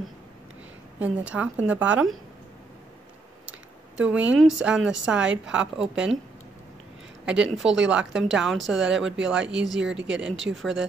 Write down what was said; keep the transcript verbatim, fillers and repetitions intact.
In the top and the bottom. The wings on the side pop open. I didn't fully lock them down so that it would be a lot easier to get into for this.